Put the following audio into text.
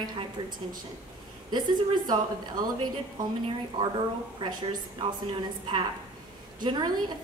Hypertension. This is a result of elevated pulmonary arterial pressures, also known as PAP. Generally